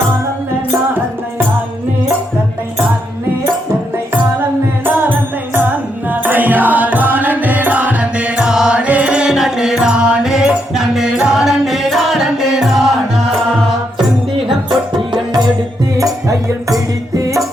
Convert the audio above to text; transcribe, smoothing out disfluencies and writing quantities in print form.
நானே நானே நானே தன்னை நானே தன்னை நானே நானே நானே. ஐயா நானே நானே நானே நன்னே நானே நன்னே நானே நானே நானா. சந்தின பொட்டிகள் எடுத்து கையில் பிடித்து.